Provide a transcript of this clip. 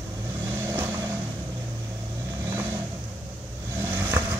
(no speech)